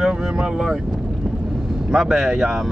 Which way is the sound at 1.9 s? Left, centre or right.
Centre.